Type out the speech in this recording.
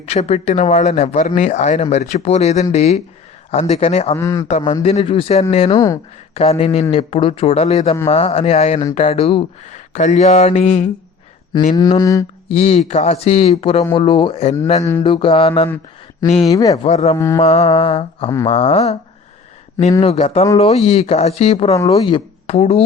భిక్ష పెట్టిన వాళ్ళని ఎవరిని ఆయన మర్చిపోలేదండి. అందుకని అంతమందిని చూశాను నేను, కానీ నిన్నెప్పుడూ చూడలేదమ్మా అని ఆయన అంటాడు. కళ్యాణి నిన్నున్ ఈ కాశీపురములో ఎన్నండుగానన్ నీవెవరమ్మా. అమ్మా, నిన్ను గతంలో ఈ కాశీపురంలో ఎప్పుడూ